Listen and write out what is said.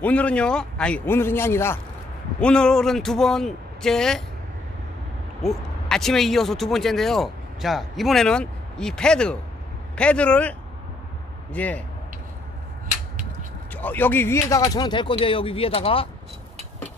오늘은요, 아니 오늘은이 아니다. 오늘은 두 번째, 아침에 이어서 두 번째인데요. 자, 이번에는 이 패드를 이제 여기 위에다가 저는 될 건데요. 여기 위에다가.